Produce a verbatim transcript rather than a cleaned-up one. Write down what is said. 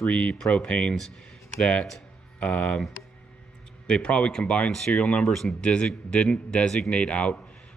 Three propanes that um, they probably combined serial numbers and desi- didn't designate out.